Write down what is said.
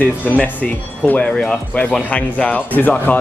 This is the messy pool area where everyone hangs out. This is like our